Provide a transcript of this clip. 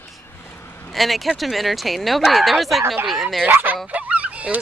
And it kept him entertained. There was like nobody in there, so it was.